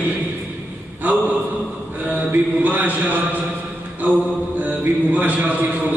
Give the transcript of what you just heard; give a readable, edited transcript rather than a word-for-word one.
أو بمباشرة أو.